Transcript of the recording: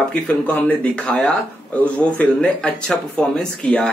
आपकी फिल्म को हमने दिखाया और वो फिल्म ने अच्छा परफॉर्मेंस किया।